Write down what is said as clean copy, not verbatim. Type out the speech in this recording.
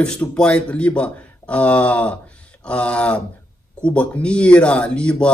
Вступает либо Кубок мира, либо.